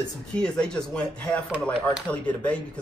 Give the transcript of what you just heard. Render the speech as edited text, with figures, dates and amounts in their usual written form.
Some kids, they just went half on it like R. Kelly did a baby.